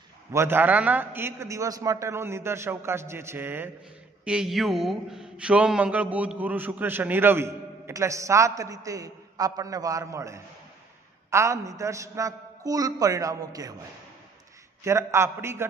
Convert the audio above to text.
વધારાના એક દિવસ માટેનો નિદર્શ અવકાશ જે છે એ યુ સોમ, મંગળ, બુધ, ગુરુ, શુક્ર, શનિ, રવિ, એટલે 7 રીતે આપણને વાર મળે. આ નિદર્શના કુલ પરિણામો કહેવાય. ત્યારે આપણી.